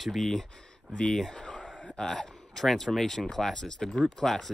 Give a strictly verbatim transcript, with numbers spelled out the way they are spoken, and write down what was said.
To be the uh, transformation classes, the group classes.